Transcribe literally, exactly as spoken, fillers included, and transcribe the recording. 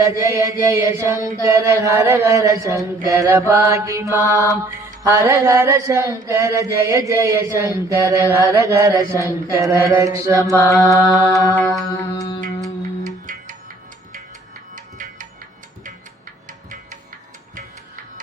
Jaya Jaya Sankara Hara Hara Sankara Baaghi மாம். Hara Hara Sankara Jaya Jaya Sankara Hara Hara Sankara Raksha மாம்.